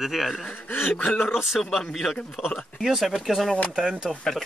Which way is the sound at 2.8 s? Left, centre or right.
Centre.